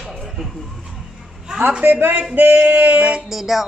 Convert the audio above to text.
Happy birthday! Birthday daw.